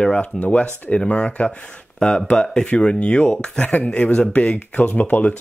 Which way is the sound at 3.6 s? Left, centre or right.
Left.